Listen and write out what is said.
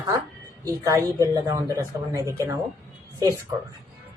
ಈ ಕಾಯಿ ಬೆಲ್ಲದ ಒಂದು ರಸವನ್ನು ಇದಕ್ಕೆ ನಾವು ಸೇರಿಸ್ಕೊಳ್ಳೋಣ.